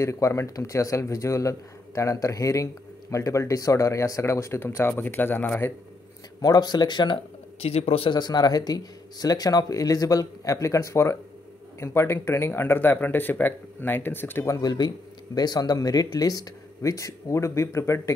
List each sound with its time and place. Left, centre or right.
0.0 s speech: left
6.4 s a man's voice: left
14.6 s a man's voice: left